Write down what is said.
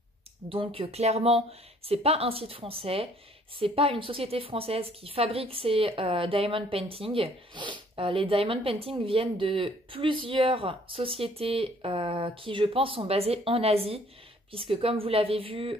Donc clairement, c'est pas un site français, c'est pas une société française qui fabrique ces diamond painting. Les diamond painting viennent de plusieurs sociétés qui, je pense, sont basées en Asie, puisque comme vous l'avez vu,